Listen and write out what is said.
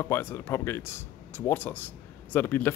Clockwise as it propagates towards us, so that'll be left.